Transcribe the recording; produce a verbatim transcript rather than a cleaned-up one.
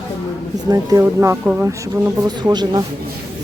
Знайти однакове, щоб воно було схоже на.